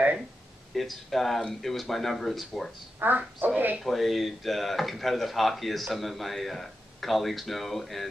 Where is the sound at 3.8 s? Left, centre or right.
Centre.